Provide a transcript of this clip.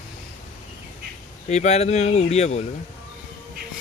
এই পায়রা তুমি আমাকে উড়িয়ে বলবে।